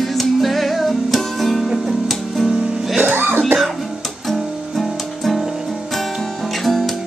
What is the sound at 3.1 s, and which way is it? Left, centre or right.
Music, right.